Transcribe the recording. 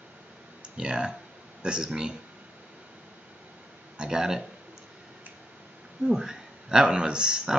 Yeah, this is me. I got it. Whew. That one was